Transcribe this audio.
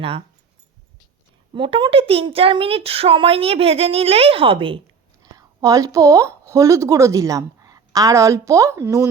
না। মোটামুটি 3-4 মিনিট সময় নিয়ে ভেজে নিলেই হবে। অল্প হলুদ গুঁড়ো দিলাম আর অল্প নুন।